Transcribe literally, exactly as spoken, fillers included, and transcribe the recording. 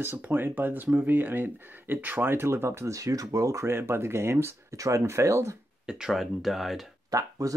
Disappointed by this movie. I mean, it tried to live up to this huge world created by the games. It tried and failed. It tried and died. That was